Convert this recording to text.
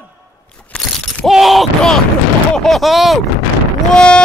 Oh, God! Oh, whoa!